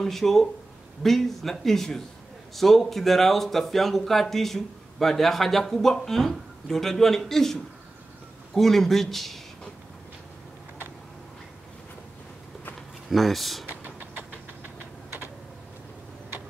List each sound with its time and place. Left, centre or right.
0.0 s speech: centre
8.5 s speech: centre
13.1 s speech: centre
13.7 s a sound: right